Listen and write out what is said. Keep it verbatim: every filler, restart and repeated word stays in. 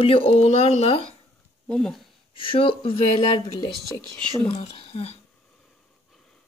W O'larla Bu mu? Şu V'ler birleşecek. Şu mu? Şunlar. Heh.